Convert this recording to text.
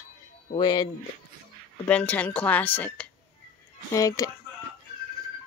with Ben 10 Classic.